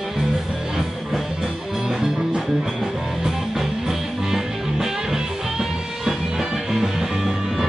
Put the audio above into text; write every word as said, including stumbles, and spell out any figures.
(no speech)